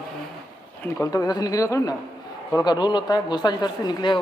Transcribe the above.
निकलता इधर से निकलेगा थोड़ी ना, होल का रोल होता है, घुसा जिधर से निकलेगा।